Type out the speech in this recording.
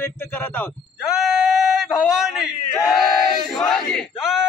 व्यक्त करत आहोत. जय भवानी, जय शिवाजी, जय.